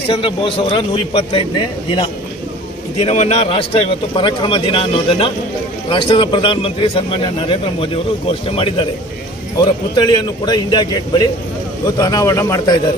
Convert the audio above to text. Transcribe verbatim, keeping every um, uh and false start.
ಚಂದ್ರ ಬೋಸ್ ಅವರ ನೂರ ಇಪ್ಪತ್ತೈದನೇ ದಿನ. ಈ ದಿನವನ್ನು ರಾಷ್ಟ್ರ ಇವತ್ತು ಪರಾಕ್ರಮ ದಿನ ಅನ್ನೋದನ್ನು ರಾಷ್ಟ್ರದ ಪ್ರಧಾನಮಂತ್ರಿ ಸನ್ಮಾನ್ಯ ನರೇಂದ್ರ ಮೋದಿ ಅವರು ಘೋಷಣೆ ಮಾಡಿದ್ದಾರೆ. ಅವರ ಪುತ್ಥಳಿಯನ್ನು ಕೂಡ ಇಂಡಿಯಾ ಗೇಟ್ ಬಳಿ ಇವತ್ತು ಅನಾವರಣ ಮಾಡ್ತಾ ಇದ್ದಾರೆ.